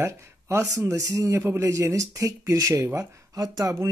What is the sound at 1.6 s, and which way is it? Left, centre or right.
Speech, right.